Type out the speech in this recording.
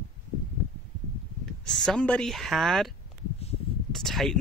Somebody had to tighten